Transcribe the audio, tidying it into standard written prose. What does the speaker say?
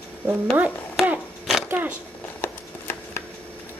Well, my God, gosh.